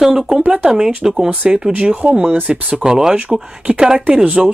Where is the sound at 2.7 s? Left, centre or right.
Centre.